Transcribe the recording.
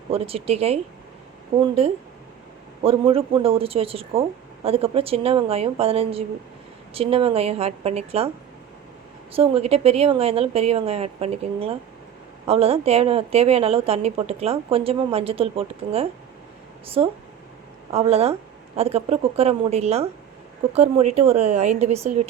ஒரு சிட்டிகை, பூண்டு ஒரு முழு பூண்டை உரித்து வச்சுருக்கோம். அதுக்கப்புறம் சின்ன வெங்காயம் 15 சின்ன வெங்காயம் ஆட் பண்ணிக்கலாம். ஸோ உங்கள்கிட்ட பெரிய வெங்காயம் இருந்தாலும் பெரிய வெங்காயம் ஆட் பண்ணிக்கோங்களா. அவ்வளோதான். தேவையான அளவு தண்ணி போட்டுக்கலாம். கொஞ்சமாக மஞ்சத்தூள் போட்டுக்கோங்க. ஸோ அவ்வளோதான். அதுக்கப்புறம் குக்கரை மூடிடலாம். குக்கர் மூடிட்டு ஒரு 5 விசில் விட்டு.